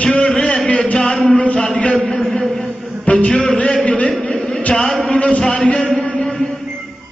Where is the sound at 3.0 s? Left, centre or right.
Left.